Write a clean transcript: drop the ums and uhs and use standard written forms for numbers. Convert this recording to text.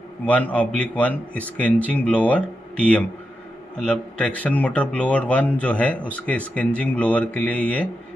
1/1 scavenging blower TM, मतलब traction motor blower 1 जो है उसके स्केंजिंग ब्लोअर के लिए ये।